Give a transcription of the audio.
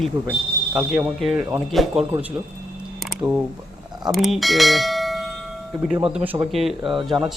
করবেন। কালকে আমাকে অনেকেই কল করেছিল, তো আমি এই ভিডিওর মাধ্যমে সবাইকে জানাচ্ছি।